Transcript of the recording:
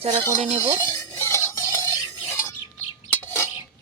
করে নেব।